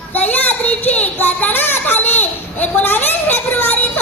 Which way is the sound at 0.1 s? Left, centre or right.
Left.